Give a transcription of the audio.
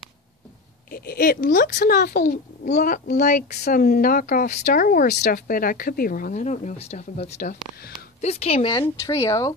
It looks an awful lot like some knockoff Star Wars stuff, but I could be wrong. I don't know stuff about stuff. This came in, Trio.